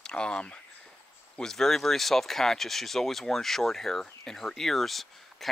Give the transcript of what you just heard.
Was very, very self-conscious. She's always worn short hair, and her ears